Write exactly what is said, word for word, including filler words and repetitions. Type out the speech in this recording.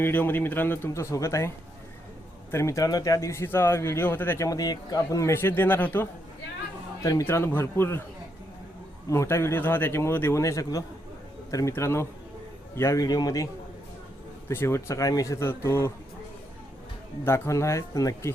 व्हिडिओमध्ये मित्रांनो तुमचं स्वागत आहे. तर मित्रांनो, त्या दिवशीचा व्हिडिओ होता, त्याच्यामध्ये एक आपण मेसेज देणार होतो. तर मित्रांनो, भरपूर मोठा व्हिडिओ झाला, त्याच्यामुळे देऊ नाही शकलो. तर मित्रांनो, या व्हिडिओमध्ये तो शेवटचा काय मेसेज होता तो दाखवणार आहे, तर नक्की.